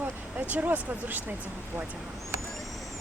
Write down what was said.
Чи розклад зручний цього потяга?